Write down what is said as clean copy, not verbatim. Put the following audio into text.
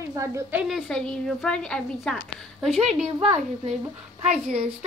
The NSD Friday and Beside. The trading flavor prices.